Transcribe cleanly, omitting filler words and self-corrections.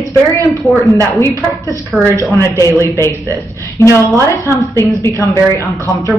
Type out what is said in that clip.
It's very important that we practice courage on a daily basis. You know, a lot of times things become very uncomfortable.